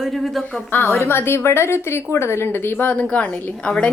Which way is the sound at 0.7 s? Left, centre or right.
Left.